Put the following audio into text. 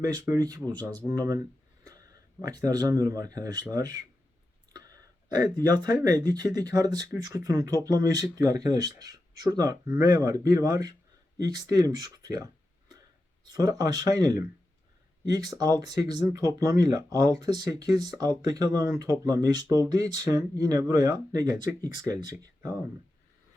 5 bölü 2 bulacağız. Bununla ben vakit harcamıyorum arkadaşlar. Evet, yatay ve dikeydeki ardışık 3 kutunun toplamı eşit diyor arkadaşlar. Şurada M var, 1 var. X diyelim şu kutuya. Sonra aşağı inelim. X 6 8'in toplamıyla 6 8 alttaki alanın toplamı eşit olduğu için yine buraya ne gelecek? X gelecek. Tamam mı?